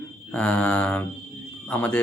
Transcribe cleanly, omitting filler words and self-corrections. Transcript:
আমাদের।